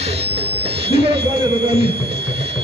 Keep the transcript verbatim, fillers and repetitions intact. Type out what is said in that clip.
Ni ba gane ba gani.